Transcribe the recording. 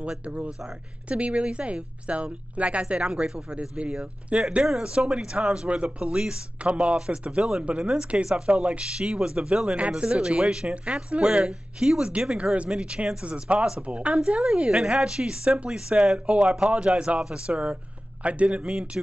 What the rules are to be really safe. So, like I said, I'm grateful for this video. Yeah, there are so many times where the police come off as the villain, but in this case, I felt like she was the villain in the situation. Absolutely. Where he was giving her as many chances as possible. I'm telling you. And had she simply said, "Oh, I apologize, officer, I didn't mean to